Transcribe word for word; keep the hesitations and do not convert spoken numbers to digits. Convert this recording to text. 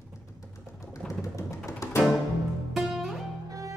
(no speech)